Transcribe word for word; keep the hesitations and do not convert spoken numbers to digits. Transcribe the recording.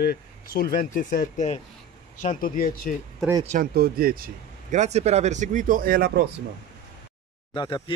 Sul ventisette centodieci trecentodieci. Grazie per aver seguito e alla prossima. Andate a piedi.